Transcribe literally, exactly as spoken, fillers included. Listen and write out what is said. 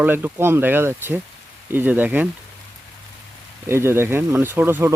একটু কম দেখা যাচ্ছে। এই যে দেখেন, এই যে দেখেন, মানে ছোট ছোট।